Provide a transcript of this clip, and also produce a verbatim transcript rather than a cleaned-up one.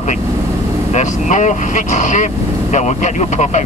There's no fixed shape that will get you perfect.